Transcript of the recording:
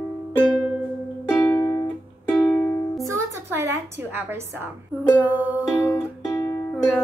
So let's apply that to our song. Row, row.